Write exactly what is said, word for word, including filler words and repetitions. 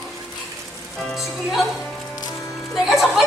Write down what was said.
죽으면 내가 정말.